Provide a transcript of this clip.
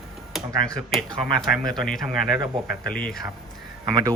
ตรงกลางคือปิดเข้ามาซ้ายมือตัวนี้ทำงานด้วยระบบแบตเตอรี่ครับเอามาดู